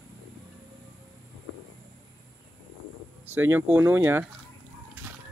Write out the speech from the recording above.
So yun yung puno niya.